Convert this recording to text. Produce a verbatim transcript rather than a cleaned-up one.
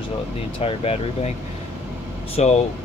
The entire battery bank. So.